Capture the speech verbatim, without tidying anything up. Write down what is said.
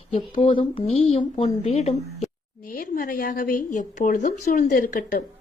எப்போதும் நீயும் உன் வீடும் நேர்மறையாகவே எப்பொழுதும் சூழ்ந்திருக்கட்டும்.